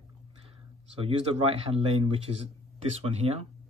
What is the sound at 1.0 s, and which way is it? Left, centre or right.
Speech, right.